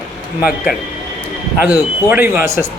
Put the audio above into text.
மக்கள். அது கோடை வாச.